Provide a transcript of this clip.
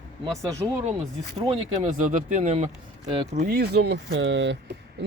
Масажером, з дістроніками, з адаптивним круїзом.